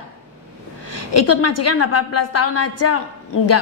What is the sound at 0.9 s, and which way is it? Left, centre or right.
A woman's voice, left.